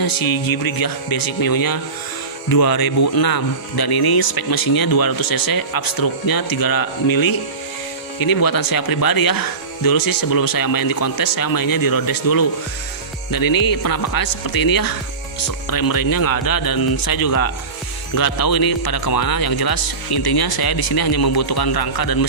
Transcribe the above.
Si Gibrik ya, basic Mio-nya 2006, dan ini spek mesinnya 200 cc, upstroke-nya 3 mili. Ini buatan saya pribadi ya. Dulu sih sebelum saya main di kontes, saya mainnya di road race dulu. Dan ini penampakannya seperti ini ya, rem-remnya nggak ada dan saya juga nggak tahu ini pada kemana. Yang jelas intinya saya di sini hanya membutuhkan rangka dan mesin.